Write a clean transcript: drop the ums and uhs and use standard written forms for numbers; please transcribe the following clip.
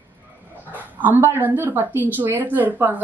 அம்பாள் வந்து ஒரு 10 இன்ச்சு உயரத்துல இருப்பாங்க.